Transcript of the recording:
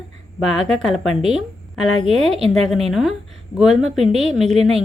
బాగా కలపండి. అలాగే ఇందాక నేను గోధుమ పిండి మిగిలిన